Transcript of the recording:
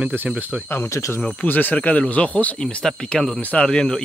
Siempre estoy. Ah, muchachos, me lo puse cerca de los ojos y me está picando, me está ardiendo.